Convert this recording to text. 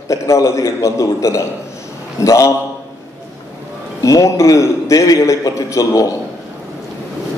டெக்னாலஜிகள் வந்து விட்டன. நாம் மூன்று தேவிகளை பற்றி சொல்வோம்.